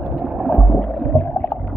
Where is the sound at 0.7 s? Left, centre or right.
Centre.